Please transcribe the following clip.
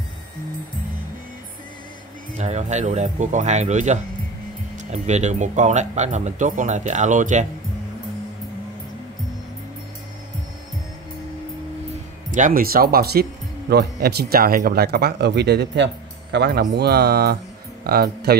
Đây, có thấy độ đẹp của con 2,5 chưa? Em về được một con đấy, bác nào mình chốt con này thì alo cho em. Giá 16 bao ship. Rồi em xin chào, hẹn gặp lại các bác ở video tiếp theo. Các bác nào muốn theo.